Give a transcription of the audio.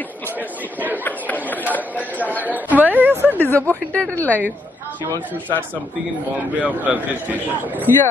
Why are you so disappointed in life? She wants to start something in Bombay of Turkish dish. Yeah.